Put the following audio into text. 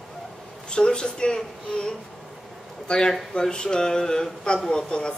Przede wszystkim, tak jak to już padło to na